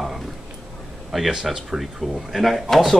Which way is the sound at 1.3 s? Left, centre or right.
Centre.